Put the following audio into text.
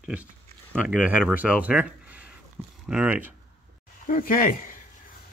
Just not get ahead of ourselves here. All right. Okay.